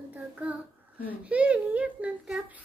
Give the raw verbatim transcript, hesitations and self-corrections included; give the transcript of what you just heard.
Daga. Hmm. Hey,